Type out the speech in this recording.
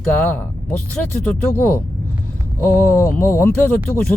뭐 스트레이트도 뜨고 뭐 원표도 뜨고.